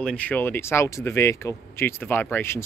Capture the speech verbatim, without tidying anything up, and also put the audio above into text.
Ensure that it's out of the vehicle due to the vibrations.